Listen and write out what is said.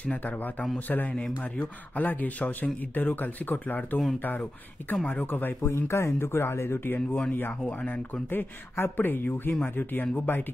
తర్వాత ముసలాయనే మరియు అలాగే షౌషెంగ్ ఇద్దరూ కలిసి కొట్లాడుతూ ఉంటారు. ఇక మరొక వైపు ఇంకా ఎందుకు రాలేదు టియన్వు అని యాహూ అని అనుకుంటే అప్పుడే యూహి మరియు టియన్వు బయటికి.